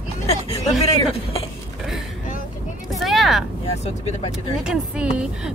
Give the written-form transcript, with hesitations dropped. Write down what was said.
So yeah. Yeah, so to be there by 2:30. You can see.